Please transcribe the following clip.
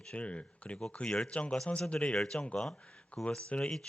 줄 그리고 그 열정과 선수들의 열정과 그것을 이